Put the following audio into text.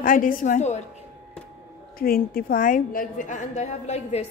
Ah, this one. Stork. 25. And I have like this.